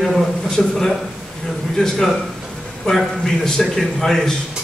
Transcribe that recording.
You have an answer for that? Because we just got whacked for being the second highest.